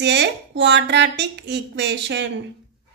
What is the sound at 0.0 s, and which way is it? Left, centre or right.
Speech, right.